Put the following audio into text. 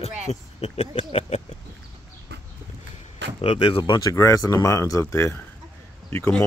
Grass. Well, there's a bunch of grass in the mountains up there. You can.